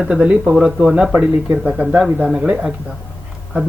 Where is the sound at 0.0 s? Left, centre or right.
Centre.